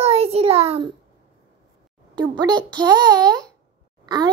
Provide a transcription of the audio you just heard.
হয়েছিলাম। দুপুরে খেয়ে আমরা।